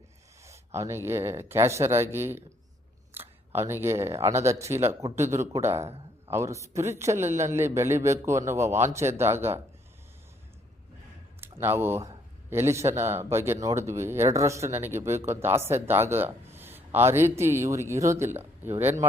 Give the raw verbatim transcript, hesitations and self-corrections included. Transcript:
ಅವನಿಗೆ ಕ್ಯಾಶರಾಗಿ ಅವನಿಗೆ ಹಣದ ಚೀಲ ಕೊಟ್ಟಿದ್ದರೂ ಕೂಡ ಅವರು ಸ್ಪಿರಿಚುವಲಲ್ಲಿ ಬೆಳಿಬೇಕು ಅನ್ನುವ ವಾಂಛೆ ಇದ್ದಾಗ, ನಾವು ಎಲಿಷನ ಬಗ್ಗೆ ನೋಡಿದ್ವಿ, ಎರಡರಷ್ಟು ನನಗೆ ಬೇಕು ಅಂತ ಆಸೆ ಇದ್ದಾಗ ಆ ರೀತಿ ಇವ್ರಿಗೆ ಇರೋದಿಲ್ಲ. ಇವರೇನು.